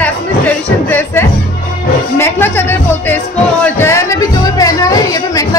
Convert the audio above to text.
Assamese tradition dress है, मेखला चादर बोलते हैं इसको। और जया ने भी जो भी पहना है ये भी मेखला।